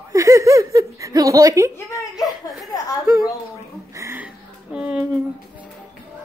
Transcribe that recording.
Oi. You better get, look at us roll.